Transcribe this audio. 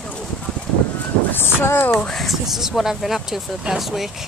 So, this is what I've been up to for the past week.